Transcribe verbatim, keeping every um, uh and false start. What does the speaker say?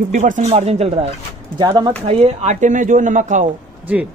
Fifty percent margin चल रहा है, ज़्यादा मत खाइए, आटे में जो नमक खाओ। जी।